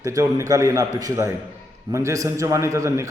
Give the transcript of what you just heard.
त्याच्यावर निकाल येणं अपेक्षित आहे. म्हणजे संच मान्यतेचा निकाल.